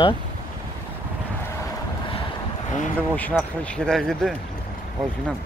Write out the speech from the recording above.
Endi bu shunaqa qilish kerak edi. Ozgina.